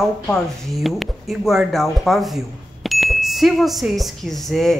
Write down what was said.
O pavio e guardar o pavio. Se vocês quiserem.